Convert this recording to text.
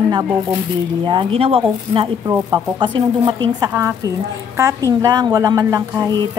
Na bougainvillea. Ginawa ko na ipropa ko kasi nung dumating sa akin, cutting lang, wala man lang kahit.